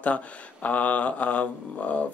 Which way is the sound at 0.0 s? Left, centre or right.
Left.